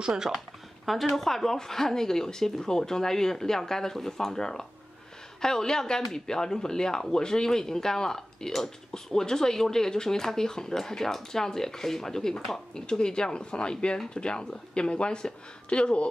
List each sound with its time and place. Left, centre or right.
0.1 s speech: centre; by 16.1 s left